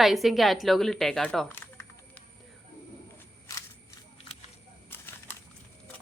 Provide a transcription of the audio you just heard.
Pricing കാറ്റലോഗിൽ ഇട്ടേക്കാം കേട്ടോ.